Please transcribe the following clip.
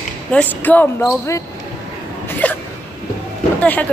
Let's go, Melvin. What the heck?